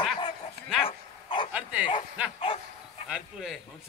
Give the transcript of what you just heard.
Na, Arte, na, Arture, on se